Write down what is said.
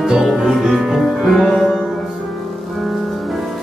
Envolé pourquoi?